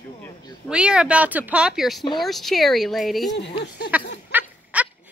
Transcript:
We are about to pop your s'mores cherry, lady.